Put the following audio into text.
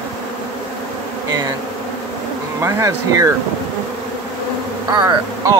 And my hives here are all